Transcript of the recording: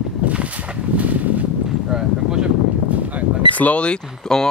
Alright, and push it. Slowly.